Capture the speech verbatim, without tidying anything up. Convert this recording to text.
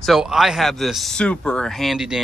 So I have this super handy dandy.